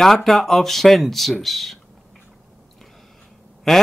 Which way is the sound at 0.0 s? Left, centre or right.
Centre.